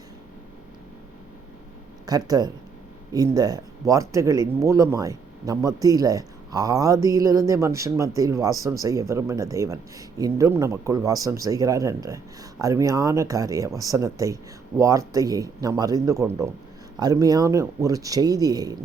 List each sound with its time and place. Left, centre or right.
2.0 s speech: centre